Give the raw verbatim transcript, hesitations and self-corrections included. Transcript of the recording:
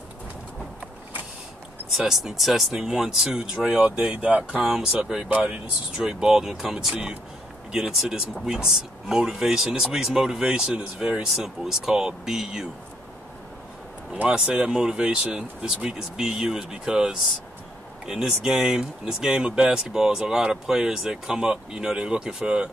Testing, testing, one, two, Dre All Day dot com. What's up, everybody? This is Dre Baldwin coming to you. We get into this week's motivation. This week's motivation is very simple. It's called Be You. And why I say that motivation this week is Be You is because in this game, in this game of basketball, there's a lot of players that come up, you know, they're looking for